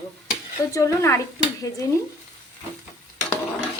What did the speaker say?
তো চলুন আর একটু ভেজে নিই।